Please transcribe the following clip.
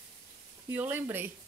E eu lembrei.